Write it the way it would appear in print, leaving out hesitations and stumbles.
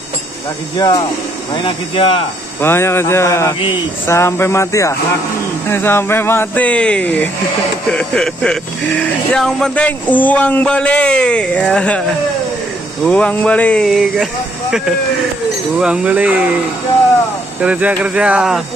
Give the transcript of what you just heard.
Kerja, banyak kerja. Banyak kerja. Sampai mati ya? Mati. Sampai mati. Yang penting uang balik. Uang balik. Uang balik. Kerja kerja.